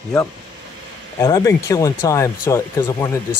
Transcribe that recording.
Yep. And I've been killing time because I wanted to